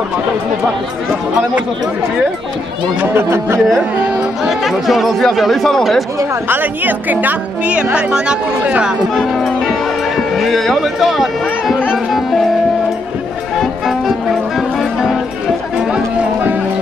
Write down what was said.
Ale možno keď vypije, no čo, rozviazali sa nohe? Ale nie, keď napijem, tak ma nakrúca. Nie, ale tak.